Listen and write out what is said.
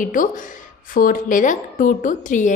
to 4 లేదా 2 to 3.